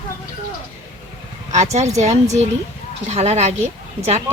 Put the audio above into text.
আচার, jam, jelly ঢালার আগে জারটা।